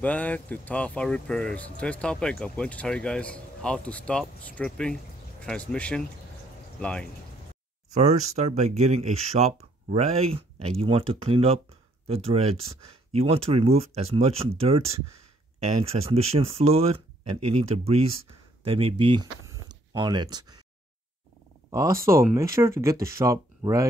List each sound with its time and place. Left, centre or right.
0.0 s speech: centre
7.9 s speech: right
21.6 s speech: centre